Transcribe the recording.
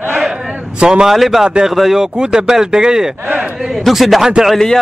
Soomaali baa deeqday oo kuu dabaaldegaye, dugsi dhaxanta celiya.